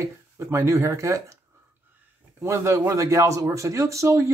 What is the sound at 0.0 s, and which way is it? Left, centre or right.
Speech, right.